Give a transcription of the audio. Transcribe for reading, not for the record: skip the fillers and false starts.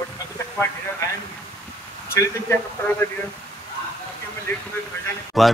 अभी तक हमारा डिनर आया नहीं है। चलिए देखते हैं कब तक आता डिनर, क्योंकि हमें लेट हो गया घर जाने।